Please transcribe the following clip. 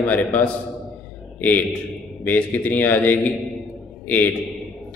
हमारे पास 8। बेस कितनी आ जाएगी? 8।